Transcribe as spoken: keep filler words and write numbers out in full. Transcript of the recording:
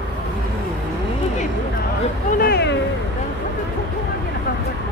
예쁘네.